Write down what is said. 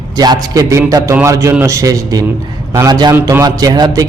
যে আজকে দিনটা তোমার জন্য শেষ দিন। নানাজান, তোমার চেহারার দিকে।